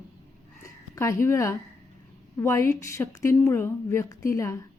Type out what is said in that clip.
काही वेळा वाईट शक्तींमुळं व्यक्तीला.